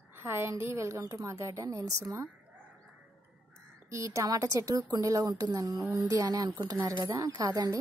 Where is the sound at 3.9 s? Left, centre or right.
Right.